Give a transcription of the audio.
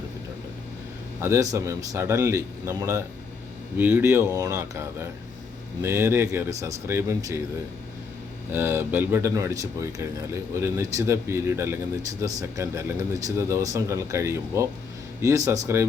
ബെനിഫിറ്റുണ്ട്. അതേസമയം സഡൻലി നമ്മുടെ വീഡിയോ ഓണാക്കാതെ നേരെ കയറി സബ്സ്ക്രൈബും ചെയ്ത് ബെൽ ബട്ടണും അടിച്ച് പോയി കഴിഞ്ഞാൽ ഒരു നിശ്ചിത പീരീഡ് അല്ലെങ്കിൽ നിശ്ചിത സെക്കൻഡ് അല്ലെങ്കിൽ നിശ്ചിത ദിവസങ്ങൾ കഴിയുമ്പോൾ ഈ സബ്സ്ക്രൈബ്.